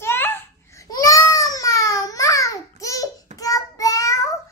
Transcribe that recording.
No, Mama, the bell.